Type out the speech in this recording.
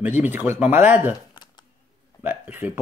Il me dit, mais t'es complètement malade. Ben, je sais pas.